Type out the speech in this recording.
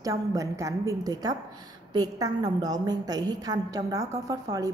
Trong bệnh cảnh viêm tụy cấp, việc tăng nồng độ men tụy huyết thanh, trong đó có phospholipase.